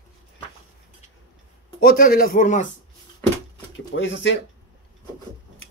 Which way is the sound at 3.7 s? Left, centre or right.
Left.